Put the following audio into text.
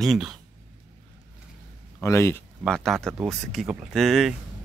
Lindo. Olha aí, batata doce aqui que eu plantei.